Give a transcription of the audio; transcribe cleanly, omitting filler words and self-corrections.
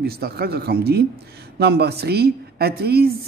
بيستخرج، رقم D. Number 3، a trees.